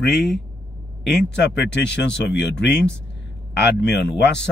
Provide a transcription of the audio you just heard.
Free interpretations of your dreams. Add me on WhatsApp.